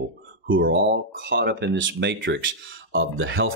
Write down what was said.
Who are all caught up in this matrix of the health.